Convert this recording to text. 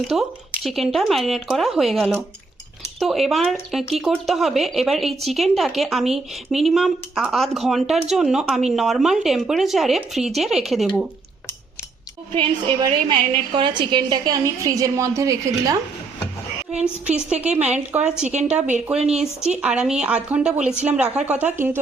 কিন্তু চিকেনটা ম্যারিনেট করা হয়ে গেল। তো এবার কি করতে হবে, এবার এই চিকেনটাকে আমি মিনিমাম আধ ঘন্টার জন্য আমি নর্মাল টেম্পারেচারে ফ্রিজে রেখে দেব। ফ্রেন্ডস, এবারে ম্যারিনেট করা চিকেনটাকে আমি ফ্রিজের মধ্যে রেখে দিলাম। ফ্রেন্ডস, ফ্রিজ থেকে ম্যারিনেট করা চিকেনটা বের করে নিয়ে এসেছি। আর আমি আধ ঘন্টা বলেছিলাম রাখার কথা, কিন্তু